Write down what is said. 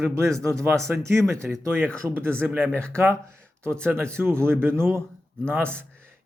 Приблизно 2 см, то якщо буде земля м'яка, то це на цю глибину в нас.